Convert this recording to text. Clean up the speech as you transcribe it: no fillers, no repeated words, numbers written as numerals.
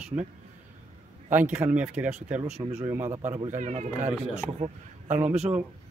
Αν και είχαν μια ευκαιρία στο τέλος, νομίζω η ομάδα πάρα πολύ καλή, ένα δοκάρι και με το στόχο. Αλλά νομίζω.